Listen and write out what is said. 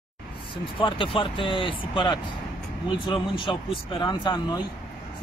Sunt foarte, foarte supărat. Mulți români și-au pus speranța în noi.